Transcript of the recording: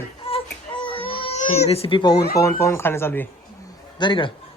ही recipe पाहून पाहून पाहून खाणं चालू आहे. जरी इकडं.